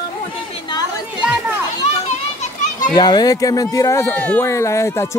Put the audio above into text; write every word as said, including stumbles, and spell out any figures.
Ya ves que es mentira eso. Juela esta chucha.